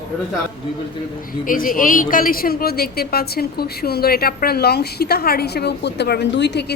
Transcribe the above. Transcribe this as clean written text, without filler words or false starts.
এটা হচ্ছে 2 ভরি থেকে 2 এই যে এই কালেকশনগুলো দেখতে পাচ্ছেন, খুব সুন্দর। এটা আপনারা লং সীতাহার হিসেবেও পরতে পারবেন, 2 থেকে।